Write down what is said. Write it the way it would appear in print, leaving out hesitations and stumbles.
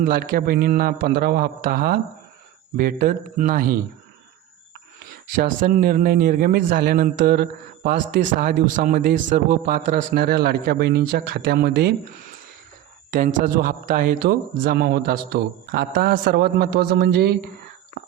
लाडक्या बहिणींना 15वा हप्ता हा भेटत नाही. शासन निर्णय निर्गमित झाल्यानंतर 5 ते 6 दिवसामध्ये सर्व पात्र असणाऱ्या लाडक्या बहिणींच्या खात्यामध्ये त्यांचा जो हप्ता आहे तो जमा होत असतो. आता सर्वात महत्त्वाचं म्हणजे.